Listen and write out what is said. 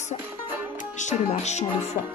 Chez le marchand de foie.